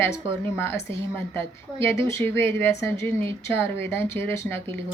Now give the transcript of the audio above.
व्यास पौर्णिमा असेही म्हणतात. या दिवशी वेद व्यासजींनी चार वेदांची रचना केली होती.